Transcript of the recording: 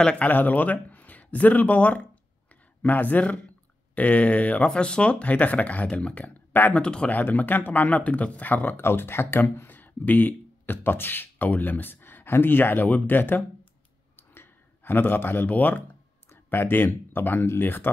لك على هذا الوضع. زر ال power مع زر رفع الصوت هيدخلك على هذا المكان. بعد ما تدخل على هذا المكان طبعا ما بتقدر تتحرك أو تتحكم بال touch أو اللمس. هنيجي على wipe data، هنضغط على ال power، بعدين طبعا اللي اختار.